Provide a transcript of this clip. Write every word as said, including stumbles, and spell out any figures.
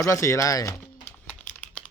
ว่าสีอะไร